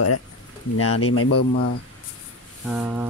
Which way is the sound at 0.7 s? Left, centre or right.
Left.